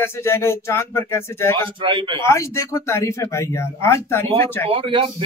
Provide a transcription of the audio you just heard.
कैसे जाएगा, ये चांद पर कैसे जाएगा। आज देखो तारीफें भाई यार, आज तारीफें और यार।